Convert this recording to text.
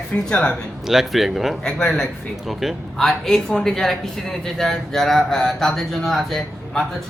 Free চালাবেন। Lag free একদম, হ্যাঁ। একবারে ল্যাগ ফ্রি। আর এই ফোনটি যারা কিস্তিতে নিতে চায় যারা, তাদের জন্য আছে মাত্র।